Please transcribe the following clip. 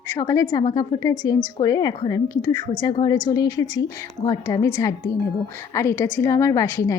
সকালে জামা কাপড়টা চেঞ্জ করে এখন আমি কিন্তু সোজা ঘরে চলে এসেছি। ঘরটা আমি ঝাড় দিয়ে নেব। আর এটা ছিল আমার বাসি।